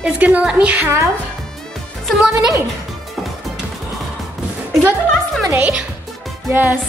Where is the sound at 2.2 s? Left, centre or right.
Centre.